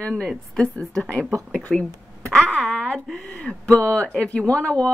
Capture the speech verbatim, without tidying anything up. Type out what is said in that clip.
It's this is diabolically bad, but if you want to watch.